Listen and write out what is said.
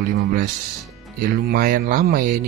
15 ya, lumayan lama ya ini.